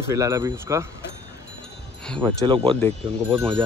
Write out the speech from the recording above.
फिलहाल अभी उसका बच्चे लोग बहुत देखते हैं, उनको बहुत मज़ा।